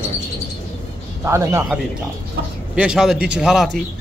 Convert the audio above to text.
تعال هنا حبيبي تعال. ليش هذا الديك الهراتي؟